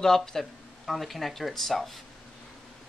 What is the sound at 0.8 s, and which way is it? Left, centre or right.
Speech, centre.